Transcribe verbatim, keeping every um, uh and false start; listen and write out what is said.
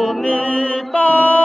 你。